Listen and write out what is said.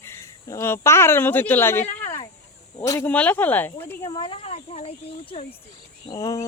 ও, পাহাড়ের মতোই তো লাগে। ওদিকে ময়লা ফেলায়, ওদিকে ময়লা হালাইতে হালাইতে উঁচু হইছে। ও।